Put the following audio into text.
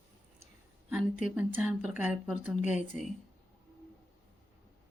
आणि ते पण छान प्रकारे परतून घ्यायचं आहे.